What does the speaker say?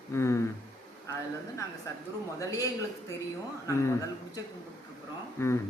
அதுல வந்து நாங்கள் சத்குரு முதல்லயே எங்களுக்கு தெரியும். நாங்கள் முதல் பிடிச்ச கும்பிட்டுருக்குறோம்.